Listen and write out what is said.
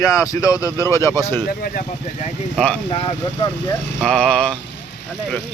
ત્યાં સીધા દરવાજા પાસે છે. દરવાજા પાસે જાય છે. હા. આ ગટર છે. હા. અને.